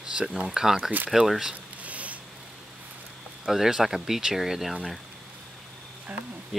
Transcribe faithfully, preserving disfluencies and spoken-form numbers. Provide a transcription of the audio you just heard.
Sitting on concrete pillars. Oh, there's like a beach area down there. Oh.